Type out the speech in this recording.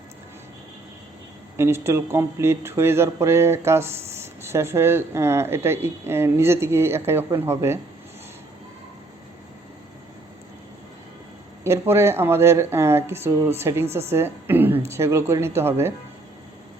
Install complete হয়ে যাওয়ার পরে কাজ শেষ হয়ে এটা নিজে থেকে একাই ওপেন হবে। এরপরে আমাদের কিছু সেটিংস আছে, সেগুলো করে নিতে হবে।